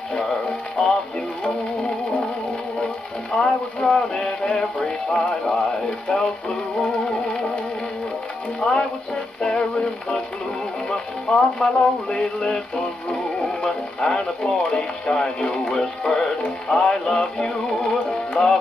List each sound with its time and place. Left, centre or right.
0.1 s music: left
8.5 s speech: left
9.4 s music: left
13.1 s speech: centre
15.7 s music: centre
18.4 s music: left